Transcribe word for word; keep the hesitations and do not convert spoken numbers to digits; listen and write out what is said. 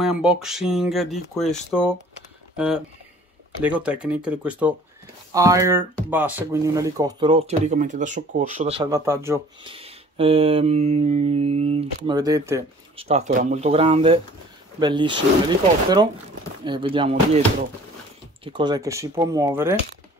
Unboxing di questo eh, Lego Technic, di questo Airbus, quindi un elicottero teoricamente da soccorso, da salvataggio. Ehm, come vedete, scatola molto grande, bellissimo l'elicottero. E vediamo dietro che cos'è che si può muovere.